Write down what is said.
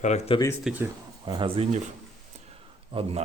Характеристики магазинів однакові.